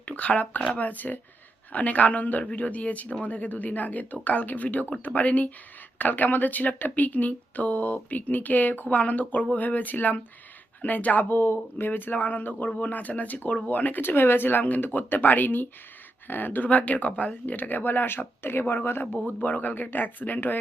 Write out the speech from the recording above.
একটু খারাপ খারাপ আছে। অনেক আনন্দের ভিডিও দিয়েছি তোমাদেরকে দুদিন আগে, তো কালকে ভিডিও করতে পারিনি। কালকে আমাদের ছিল একটা পিকনিক, তো পিকনিকে খুব আনন্দ করব ভেবেছিলাম, মানে যাব ভেবেছিলাম, আনন্দ করব, নাচানাচি করব, অনেক কিছু ভেবেছিলাম, কিন্তু করতে পারিনি। হ্যাঁ, দুর্ভাগ্যের কপাল যেটাকে বলে। আর সব থেকে বড় কথা, বহুত বড় কালকে একটা অ্যাক্সিডেন্ট হয়ে।